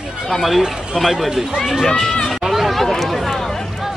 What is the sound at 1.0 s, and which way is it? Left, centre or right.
Speech, centre.